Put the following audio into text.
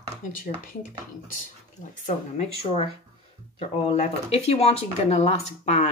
into your pink paint, like so. Now make sure they're all level. If you want, you can get an elastic band.